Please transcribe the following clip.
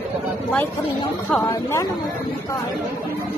Buy kami ng car. Meron naman kami car.